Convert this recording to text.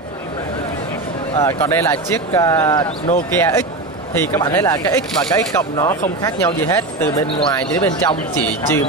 Còn đây là chiếc Nokia X. Thì các bạn thấy là cái X và cái X cộng nó không khác nhau gì hết, từ bên ngoài đến bên trong, chỉ trừ.